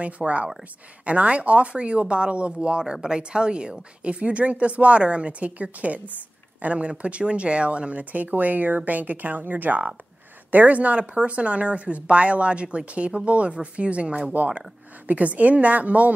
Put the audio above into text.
24 hours, and I offer you a bottle of water, but I tell you, if you drink this water, I'm going to take your kids and I'm going to put you in jail and I'm going to take away your bank account and your job. There is not a person on earth who's biologically capable of refusing my water, because in that moment,